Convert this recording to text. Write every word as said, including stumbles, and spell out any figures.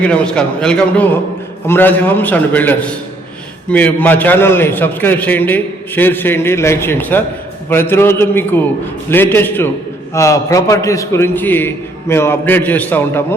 నమస్కారం. Welcome to Amaravati Homes and Builders. మీ మా ఛానల్ని సబ్స్క్రైబ్ చేయండి, షేర్ చేయండి, లైక్ చేయండి సార్. ప్రతిరోజు మీకు లేటెస్ట్ ప్రాపర్టీస్ గురించి మేము అప్డేట్ చేస్తూ ఉంటాము.